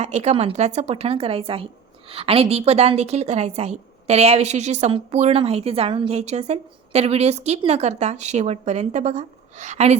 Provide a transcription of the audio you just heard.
एका मंत्राचं पठण करायचं आहे आणि दीपदान देखील करायचं आहे. तर याविषयीची संपूर्ण माहिती जाणून घ्यायची असेल तर व्हिडिओ स्किप न करता शेवटपर्यंत बघा आणि.